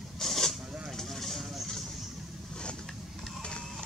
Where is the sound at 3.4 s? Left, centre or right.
Left.